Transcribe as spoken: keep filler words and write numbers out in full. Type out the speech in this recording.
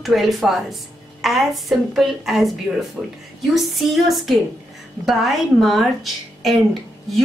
twelve hours. As simple as beautiful. You see your skin by March end. You